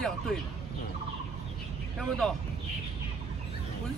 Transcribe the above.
样对的，听不懂？不是。